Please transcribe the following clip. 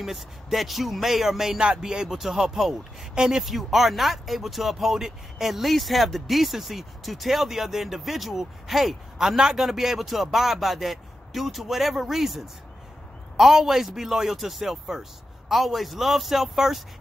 That you may or may not be able to uphold. And if you are not able to uphold it, at least have the decency to tell the other individual, hey, I'm not going to be able to abide by that due to whatever reasons. Always be loyal to self first. Always love self first.